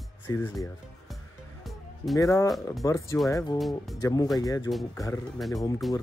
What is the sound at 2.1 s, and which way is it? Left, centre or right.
Speech, centre.